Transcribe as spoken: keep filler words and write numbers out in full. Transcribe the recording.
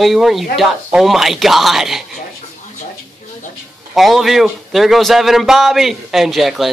No, you weren't. You died. Oh my god. All of you. There goes Evan and Bobby and Jack.